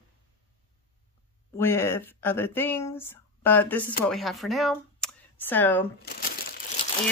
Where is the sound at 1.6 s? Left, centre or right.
Centre.